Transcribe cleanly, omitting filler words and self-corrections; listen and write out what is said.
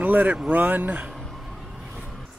Let it run.